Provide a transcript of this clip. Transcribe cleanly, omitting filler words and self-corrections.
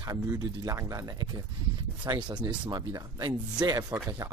Total müde, die lagen da in der Ecke. Die zeige ich das nächste Mal wieder. Ein sehr erfolgreicher